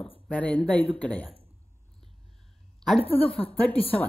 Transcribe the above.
வேறு எந்த இது கிடையாது. அடுத்தது 37.